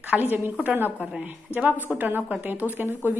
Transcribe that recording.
खाली जमीन को टर्न अप कर रहे हैं। जब आप उसको टर्न अप करते हैं तो उसके अंदर कोई भी